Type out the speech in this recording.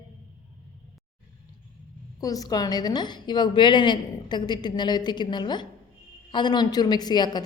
ಕುದಿಸ್ಕೊಳ್ಳೋಣ ಇದನ್ನು. ಇವಾಗ ಬೇಳೆನೇ ತೆಗೆದಿಟ್ಟಿದ್ನಲ್ಲ, ಎತ್ತಿಕ್ಕಿದ್ನಲ್ವ, ಅದನ್ನು ಒಂಚೂರು ಮಿಕ್ಸಿಗೆ ಹಾಕೋದು.